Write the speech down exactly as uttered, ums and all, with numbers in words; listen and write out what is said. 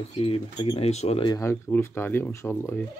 في محتاجين اي سؤال اي حاجة اكتبولي في التعليق، وان شاء الله إيه.